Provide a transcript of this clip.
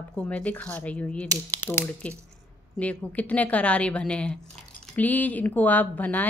आपको मैं दिखा रही हूँ, ये देखो तोड़ के देखो कितने करारे बने हैं। प्लीज़ इनको आप बनाएं।